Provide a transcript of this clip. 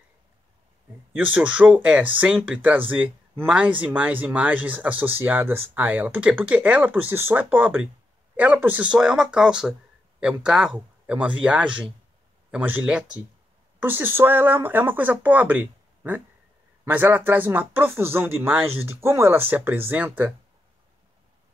E o seu show é sempre trazer mais e mais imagens associadas a ela. Por quê? Porque ela por si só é pobre. Ela por si só é uma calça, é um carro, é uma viagem, é uma gilete. Por si só ela é uma coisa pobre, né? Mas ela traz uma profusão de imagens de como ela se apresenta.